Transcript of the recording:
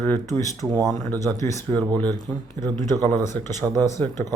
2:1, এটা জাতীয় স্পিকার বলে আর কি। এটা দুইটা কালার আছে, একটা সাদা আছে, একটা।